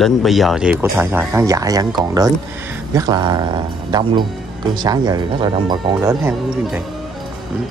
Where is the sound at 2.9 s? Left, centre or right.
Centre.